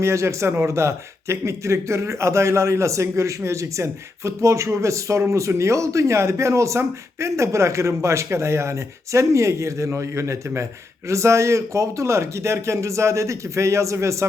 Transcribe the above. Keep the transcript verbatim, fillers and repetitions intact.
Yapmayacaksan orada teknik direktör adaylarıyla sen görüşmeyeceksen futbol şubesi sorumlusu niye oldun yani? Ben olsam ben de bırakırım başkana yani. Sen niye girdin o yönetime? Rıza'yı kovdular. Giderken Rıza dedi ki Feyyaz'ı ve